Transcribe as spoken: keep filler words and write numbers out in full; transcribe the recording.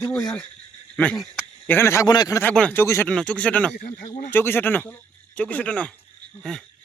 এখানে থাকবো না, এখানে থাকবো না। চৌকি সটানো, চৌকি সটানো, চৌকি সটানো, চৌকি সটানো। হ্যাঁ।